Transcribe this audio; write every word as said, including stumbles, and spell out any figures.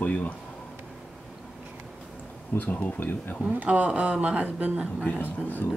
For you ah? Who's gonna hold for you at home? Mm? Oh, uh, my husband lah, my Okay, uh, husband will do. so.